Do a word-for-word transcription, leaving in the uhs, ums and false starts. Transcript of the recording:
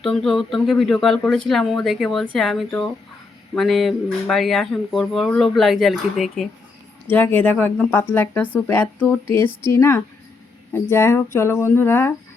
উত্তম তো উত্তমকে video call করেছিলাম, ও দেখে বলছে আমি তো মানে বাড়ি আসুন করবো, লোভ লাগছে আর কি দেখে। যাক, এ দেখো একদম পাতলা একটা স্যুপ, এত টেস্টি না। যাই হোক চলো বন্ধুরা।